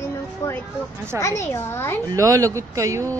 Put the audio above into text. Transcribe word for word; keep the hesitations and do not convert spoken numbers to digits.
Ng four two. Ang sabi? Ano yon? Alo, lagot kayo.